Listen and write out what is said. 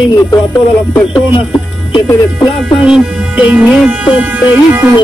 A todas las personas que se desplazan en estos vehículos.